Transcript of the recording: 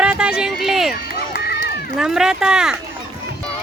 नम्रता जिंकली. नम्रता.